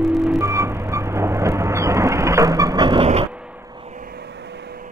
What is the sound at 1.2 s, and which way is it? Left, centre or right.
Vehicle, right.